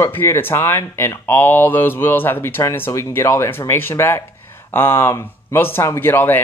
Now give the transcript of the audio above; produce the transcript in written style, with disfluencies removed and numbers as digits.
Period of time, and all those wheels have to be turning so we can get all the information back. Most of the time we get all that